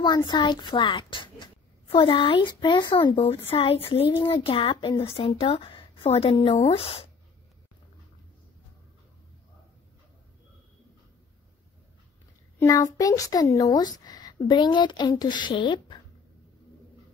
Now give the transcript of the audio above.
One side flat. For the eyes, press on both sides, leaving a gap in the center for the nose. Now pinch the nose, bring it into shape.